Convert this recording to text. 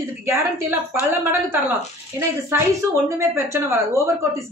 இதுக்கு கேரண்டி எல்லாம் பல மடங்கு தரலாம். ஏன்னா இது சைஸும் ஒண்ணுமே பிரச்சனை வராது. Over coat is.